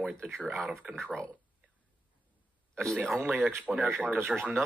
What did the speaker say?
Point that you're out of control. That's the only explanation, because there's nothing.